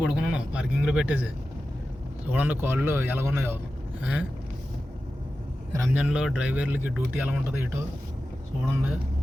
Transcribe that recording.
పడుకున్నాను పార్కింగ్లో పెట్టేసి. చూడండి కాళ్ళు ఎలాగున్నాయో. రంజాన్లో డ్రైవర్లకి డ్యూటీ ఎలా ఉంటుందో ఏటో చూడండి.